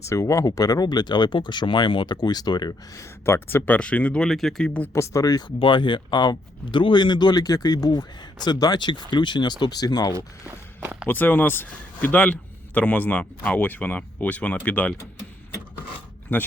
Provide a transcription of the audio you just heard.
Це увагу, перероблять, але поки що маємо таку історію. Так, це перший недолік, який був по старих багі. А другий недолік, який був, це датчик включення стоп-сигналу. Оце у нас педаль тормозна. А ось вона педаль.